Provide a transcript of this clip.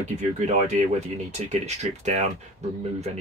Give you a good idea whether you need to get it stripped down, remove any